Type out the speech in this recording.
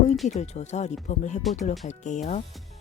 포인트를 줘서 리폼을 해보도록 할게요.